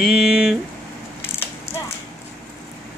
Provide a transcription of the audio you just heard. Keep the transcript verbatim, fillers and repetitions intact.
You.